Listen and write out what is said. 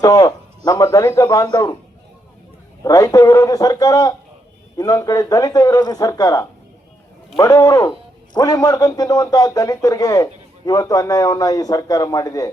ನಮ್ಮ ದಲಿತ ಬಾಂಧವರು, ರೈತ ವಿರೋಧಿ ಸರ್ಕಾರ, ಇನ್ನೊಂದ್ ಕಡೆ ದಲಿತ ವಿರೋಧಿ ಸರ್ಕಾರ. ಬಡವರು ಕೂಲಿ ಮಾಡ್ಕೊಂಡು ತಿನ್ನುವಂತಹ ದಲಿತರಿಗೆ ಇವತ್ತು ಅನ್ಯಾಯವನ್ನ ಈ ಸರ್ಕಾರ ಮಾಡಿದೆ.